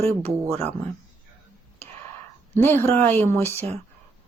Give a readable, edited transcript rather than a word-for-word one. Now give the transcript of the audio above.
Приборами. Не граємося.